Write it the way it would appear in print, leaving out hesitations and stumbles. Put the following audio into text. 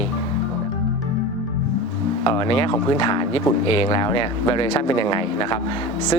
ในแง่ของพื้นฐานญี่ปุ่นเองแล้วเนี่ย valuation เป็นยังไงนะครับ